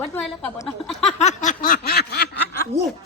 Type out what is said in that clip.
เบิดหน่วยแล้วค่ะเบิดหน่วย โอ้